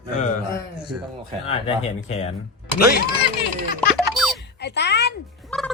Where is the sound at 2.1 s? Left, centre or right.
Centre.